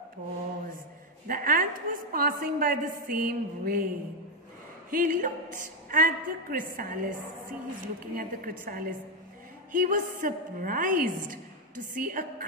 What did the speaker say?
Pause. The ant was passing by the same way. He looked at the chrysalis. See, he's looking at the chrysalis. He was surprised to see a